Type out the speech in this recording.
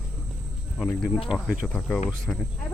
অনেকদিন অকেজো থাকা অবস্থায়।